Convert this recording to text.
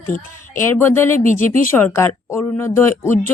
এর বদলে বিজেপি সরকার অরুণোদয়,